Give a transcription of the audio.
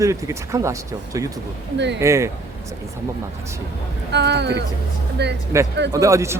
되게 착한 거 아시죠? 저 유튜브. 네. 예. 그래서 인사 한 번만 같이 부탁드릴게요. 네. 네. 네, 네, 아니.